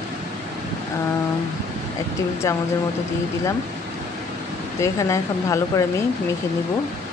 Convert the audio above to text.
1 table চামচের মতো দিয়ে দিলাম। তো এখানে এখন ভালো করে আমি মেখে নিব।